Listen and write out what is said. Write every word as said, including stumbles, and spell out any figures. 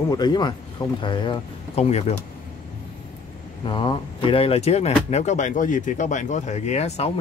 Một ý mà không thể công nghiệp được. Đó, thì đây là chiếc này, nếu các bạn có dịp thì các bạn có thể ghé sáu mươi.